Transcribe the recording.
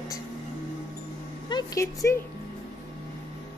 Hi, Kitsy.